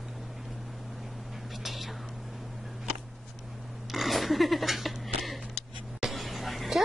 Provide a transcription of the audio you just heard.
Potato.